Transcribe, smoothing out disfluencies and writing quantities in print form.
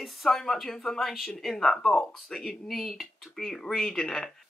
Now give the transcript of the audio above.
There's so much information in that box that you need to be reading it.